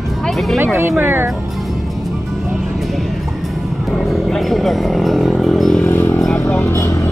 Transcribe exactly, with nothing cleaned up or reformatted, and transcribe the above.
May creamer. May creamer. Ilang sugar? Ah, brown.